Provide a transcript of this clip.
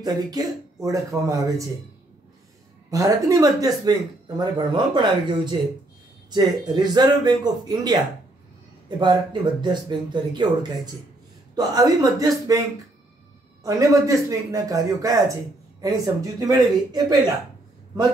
તરીકે ઓળખવામાં આવે છે. ભારતની મધ્યસ્થ બેંક તમારે ભણવામાં પણ આવી ગયું છે, જે reserve bank of India એ ભારતની મધ્યસ્થ બેંક તરીકે ઓળખાય છે. તો આવી મધ્યસ્થ બેંક અને મધ્યસ્થ બેંકના કાર્યો કયા છે એની સમજૂતી મેળવી એ પહેલાં.